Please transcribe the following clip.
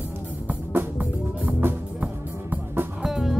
(no speech)